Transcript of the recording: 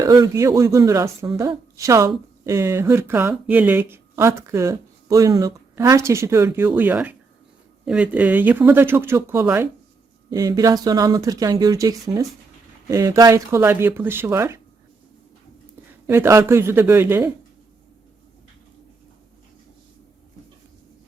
Örgüye uygundur aslında. Şal, hırka, yelek, atkı, boyunluk, her çeşit örgüye uyar. Evet, yapımı da çok çok kolay. Biraz sonra anlatırken göreceksiniz. Gayet kolay bir yapılışı var. Evet, arka yüzü de böyle.